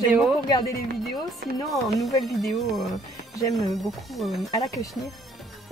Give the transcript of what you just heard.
J'aime beaucoup regarder les vidéos, sinon en nouvelle vidéo, j'aime beaucoup Ala Kushner.